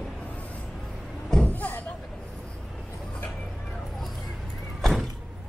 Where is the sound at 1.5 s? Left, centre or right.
Left.